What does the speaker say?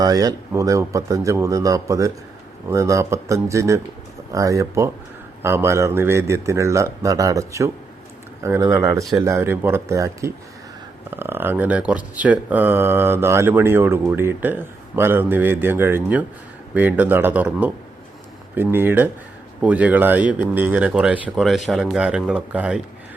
ആയാൽ 3:35, 3:40, 3:45 ആയപ്പോൾ ആ മലർ നിവേദ്യത്തിനുള്ള നട അടച്ചു. അങ്ങനെ നട അടച്ച് എല്ലാവരെയും പുറത്താക്കി. അങ്ങനെ കുറച്ച് 4 മണിയോട് കൂടിയിട്ട് മലർ നിവേദ്യം കഴിഞ്ഞു. വീണ്ടും നട തുറന്നു. പിന്നീട് പൂജകളായി. പിന്നെ ഇങ്ങനെ കുറേശ്ശെ കുറേശ്ശെ അലങ്കാരങ്ങളൊക്കെ ആയി.